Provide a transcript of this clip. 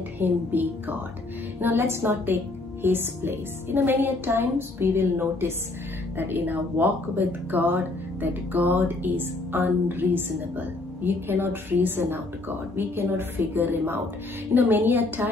Him be God. Now let's not take His place. Many a times we will notice that in our walk with God, that God is unreasonable. You cannot reason out God. We cannot figure Him out. Many a